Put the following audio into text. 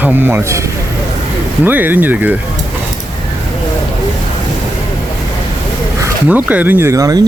அம்மாச்சி நிறைய எரிஞ்சிருக்குது, முழுக்க எரிஞ்சிருக்கு. நான்.